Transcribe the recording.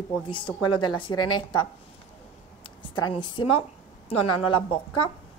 Ho visto quello della sirenetta, stranissimo, non hanno la bocca.